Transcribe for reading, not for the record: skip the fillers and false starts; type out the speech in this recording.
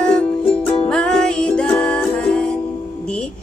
maidahan. D.